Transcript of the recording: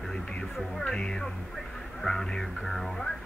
Really beautiful, tan, brown-haired girl.